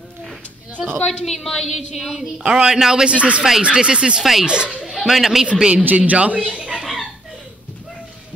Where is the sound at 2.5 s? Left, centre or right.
Centre.